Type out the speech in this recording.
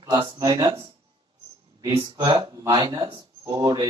Plus minus b square minus four.